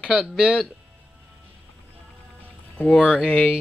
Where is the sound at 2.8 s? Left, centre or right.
Centre.